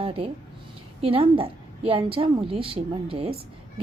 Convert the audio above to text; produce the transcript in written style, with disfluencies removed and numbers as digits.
इनामदार यांच्या मुलीशी म्हणजेच.